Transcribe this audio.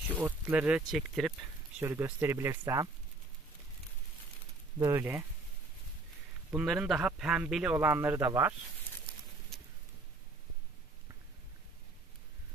Şu otları çektirip şöyle gösterebilirsem. Böyle. Bunların daha pembeli olanları da var.